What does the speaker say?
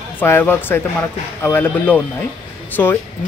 Fire works అయితే మనకు అవైలబుల్లో ఉన్నాయి. సో.